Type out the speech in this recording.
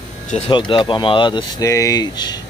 Just hooked up on my other stage.